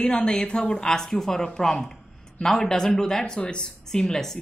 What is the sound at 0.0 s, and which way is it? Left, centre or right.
Speech, centre.